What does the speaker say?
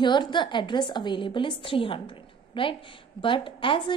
Here the address available is 300, right? But as a